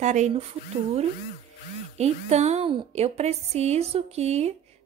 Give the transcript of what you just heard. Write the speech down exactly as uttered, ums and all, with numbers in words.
no futuro. Então, eu preciso que